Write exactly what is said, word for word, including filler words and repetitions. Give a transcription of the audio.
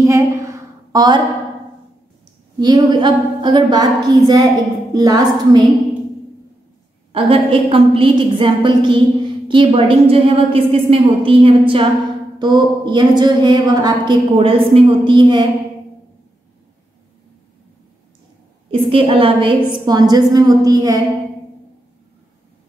है। और ये हो गई। अब अगर बात की जाए लास्ट में अगर एक कंप्लीट एग्जाम्पल की कि ये बडिंग जो है वह किस किस में होती है बच्चा, तो यह जो है वह आपके कोरल्स में होती है, इसके अलावे स्पॉन्जेस में होती है।